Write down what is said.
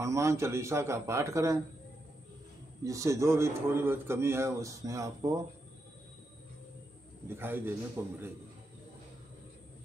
हनुमान चालीसा का पाठ करें, जिससे जो भी थोड़ी बहुत कमी है उसमें आपको दिखाई देने को मिलेगी।